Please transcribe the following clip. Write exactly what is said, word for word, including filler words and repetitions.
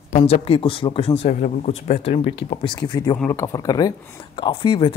पंजाब की कुछ लोकेशन से अवेलेबल कुछ बेहतरीन ब्रीड की पपीज़ की वीडियो हम लोग कवर कर रहे हैं। काफ़ी बेहतरीन।